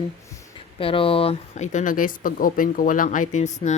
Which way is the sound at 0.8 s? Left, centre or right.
Left.